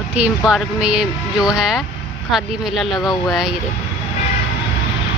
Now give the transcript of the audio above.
Theme park में ये जो है खादी मेला लगा हुआ है, ये देखो।